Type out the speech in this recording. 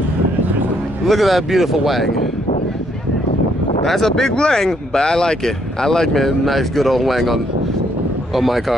Look at that beautiful wang. That's a big wang, but I like it. I like my nice good old wang on my car.